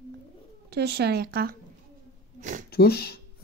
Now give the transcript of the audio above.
تشرق.